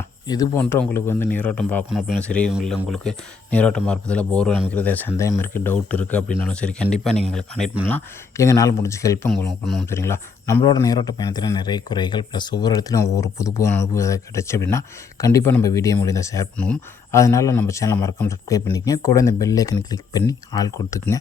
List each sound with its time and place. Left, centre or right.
0.3 s speech: centre